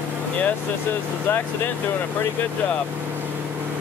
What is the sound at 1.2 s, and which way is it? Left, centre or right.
Speech, left.